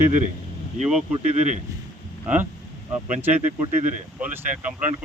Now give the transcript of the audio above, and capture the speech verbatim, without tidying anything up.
ಕೊಟ್ಟಿದ್ದೀರಿ, E O ಕೊಟ್ಟಿದ್ದೀರಿ, ಹಾಂ, ಪಂಚಾಯತಿ ಕೊಟ್ಟಿದ್ದೀರಿ, police station complaint.